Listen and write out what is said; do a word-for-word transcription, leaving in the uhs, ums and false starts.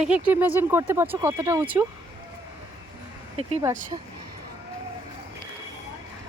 দেখে একটু ইমাজিন করতে পারছো কতটা উঁচু, দেখতেই পারছো।